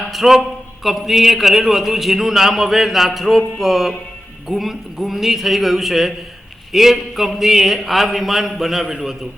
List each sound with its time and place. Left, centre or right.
0.1 s a man's voice: centre